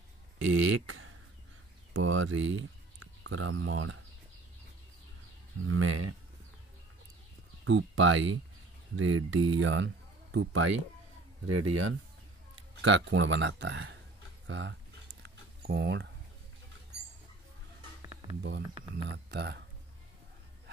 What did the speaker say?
एक परिक्रमण में 2 पाई रेडियन का कोण बनाता है, का कोण बनाता।